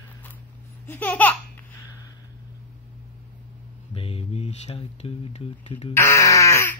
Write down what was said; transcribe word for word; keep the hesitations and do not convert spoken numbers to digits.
Baby shark do do do do.